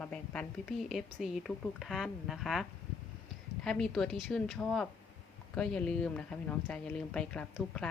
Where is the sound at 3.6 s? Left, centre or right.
Centre.